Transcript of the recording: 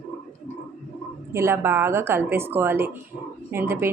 ఇలా బాగా కలిపేసుకోవాలి. మెంతిపిండి.